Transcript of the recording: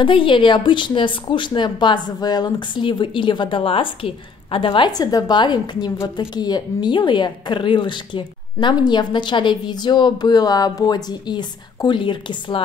Надоели обычные скучные базовые лонгсливы или водолазки, а давайте добавим к ним вот такие милые крылышки. На мне в начале видео было боди из кулирки.